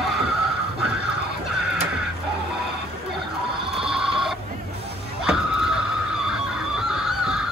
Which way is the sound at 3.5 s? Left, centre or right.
Centre.